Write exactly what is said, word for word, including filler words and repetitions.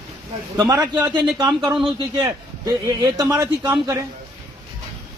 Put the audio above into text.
તમારા કહેવાથી એને કામ કરવાનું છે કે કે એ- એ તમારાથી કામ કરે?